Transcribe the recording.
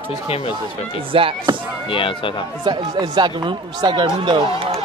Whose camera is this, Ricky? Zach's. Yeah, that's what I thought. Zagamundo.